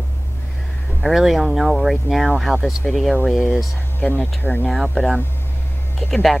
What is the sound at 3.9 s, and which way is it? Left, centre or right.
Speech, left.